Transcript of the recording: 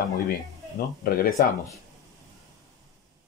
Muy bien, ¿no? Regresamos.